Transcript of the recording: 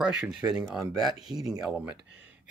Compression fitting on that heating element.